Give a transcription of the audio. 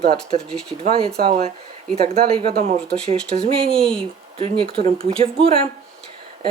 42 niecałe i tak dalej. Wiadomo, że to się jeszcze zmieni i niektórym pójdzie w górę.